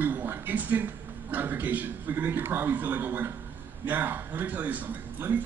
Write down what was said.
We want instant gratification. If we can make you cry, we feel like a winner. Now, let me tell you something. Let me